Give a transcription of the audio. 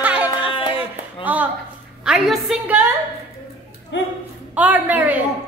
Oh, are you single or married?